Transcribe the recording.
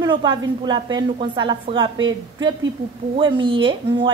Melo pa vin pou lapè, nou konn sa l ap frape depi pou premye mwa.